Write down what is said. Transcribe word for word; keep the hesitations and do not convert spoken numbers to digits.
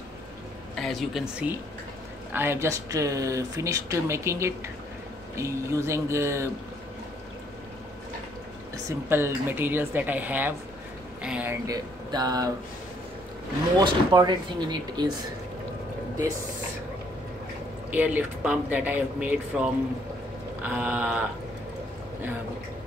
As you can see, I have just uh, finished making it using uh, simple materials that I have, and the most important thing in it is this airlift pump that I have made from uh, um,